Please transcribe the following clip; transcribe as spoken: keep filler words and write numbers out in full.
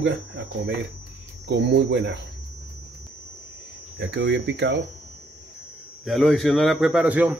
A comer con muy buen ajo. Ya quedó bien picado. Ya lo adiciono a la preparación.